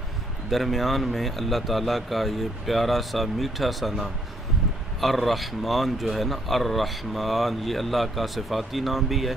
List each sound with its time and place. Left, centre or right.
0.5 s speech: centre
5.0 s speech: centre